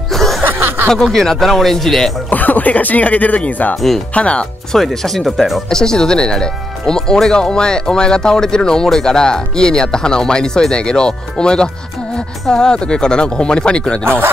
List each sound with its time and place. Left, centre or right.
0.1 s snicker: centre
0.4 s chuckle: right
0.8 s speech: centre
2.2 s speech: left
4.1 s speech: left
4.7 s speech: centre
5.7 s speech: centre